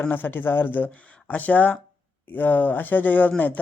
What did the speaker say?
करण्यासाठीचा अर्ज, अशा ज्या योजना आहेत.